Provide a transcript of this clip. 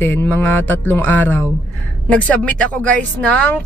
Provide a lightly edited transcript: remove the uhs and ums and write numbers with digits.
Mga 3 araw. Nag-submit ako guys ng